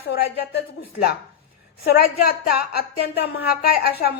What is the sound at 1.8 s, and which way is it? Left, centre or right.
A woman's voice, left.